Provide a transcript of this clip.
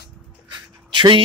Tree.